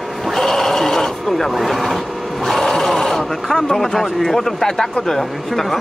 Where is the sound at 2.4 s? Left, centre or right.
Centre.